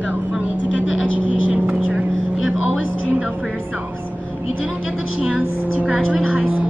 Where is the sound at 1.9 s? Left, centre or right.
Centre.